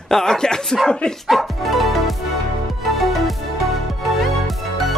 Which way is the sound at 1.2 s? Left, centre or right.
Centre.